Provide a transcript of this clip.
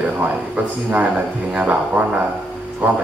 Để hỏi con xin ngài là thì ngài bảo con là con phải.